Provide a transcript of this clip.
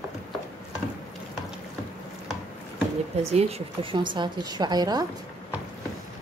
نقلبها زين. شفتوا شلون صارت الشعيرات؟